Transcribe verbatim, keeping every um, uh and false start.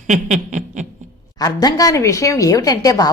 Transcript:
అర్థం కాని విషయం ఏమిటంటే బావ.